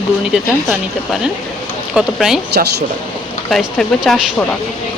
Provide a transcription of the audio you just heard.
নিতে চান তা নিতে পারেন। কত প্রাইস? 400 টাকা। প্রাইস থাকবে 400 টাকা।